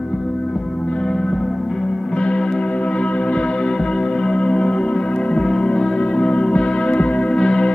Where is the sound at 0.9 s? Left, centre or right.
Left.